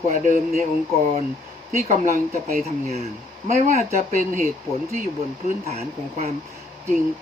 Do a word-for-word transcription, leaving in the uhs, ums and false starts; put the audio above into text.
กว่าเดิมในองค์กรที่กำลังจะไปทำงาน ไม่ว่าจะเป็นเหตุผลที่อยู่บนพื้นฐานของความจริง